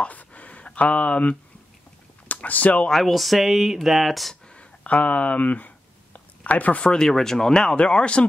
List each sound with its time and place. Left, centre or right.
0.0 s a sound: left
2.2 s speech: left
2.9 s speech: centre
4.6 s speech: left
6.1 s a sound: left
6.8 s speech: centre